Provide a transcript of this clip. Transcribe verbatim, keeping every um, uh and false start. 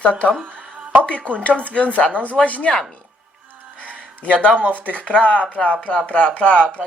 Istotą opiekuńczą związaną z łaźniami. Wiadomo, w tych pra, pra, pra, pra, pra, pra.